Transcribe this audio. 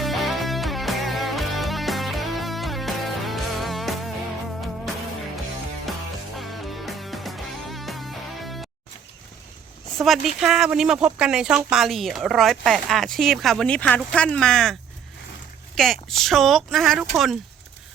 สวัสดีค่ะ วันนี้มาพบกันในช่องปาลี108อาชีพค่ะ วันนี้พาทุกท่านมา แกะโช้คนะคะทุกคน